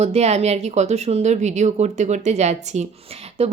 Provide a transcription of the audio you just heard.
মধ্যে আমি আর কি কত সুন্দর ভিডিও করতে করতে যাচ্ছি। তো।